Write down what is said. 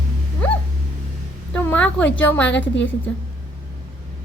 তো মা কই? চ মার কাছে দিয়ে এসেছ।